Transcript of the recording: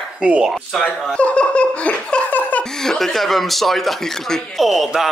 Wow. Side eye. Ik heb hem side eye. Oh, dames.